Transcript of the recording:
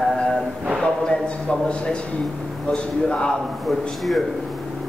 Op dat moment kwam de selectieprocedure aan voor het bestuur.